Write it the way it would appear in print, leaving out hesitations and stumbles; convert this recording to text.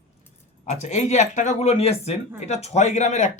আচ্ছা, এই যে 1 টাকাগুলো নিয়ে এসছেন, এটা 6 গ্রামের 1।